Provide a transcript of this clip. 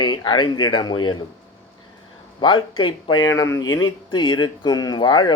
அடைந்திட முயலும். வாழ்க்கை பயணம் இனித்து இருக்கும். வாழ.